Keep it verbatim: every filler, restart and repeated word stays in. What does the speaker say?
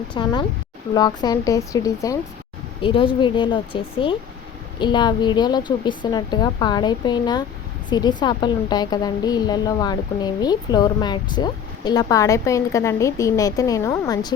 Channel Vlogs and Tasty Designs. ఈరోజు వీడియోలో వచ్చేసి ఇలా వీడియోలో చూపిస్తున్నట్టుగా పాడైపోయిన సిరి చాపలు ఉంటాయి కదండి, ఇళ్ళల్లో వాడుకునేవి ఫ్లోర్ మ్యాట్స్. ఇలా పాడైపోయింది కదండి, దీన్ని అయితే నేను మంచి.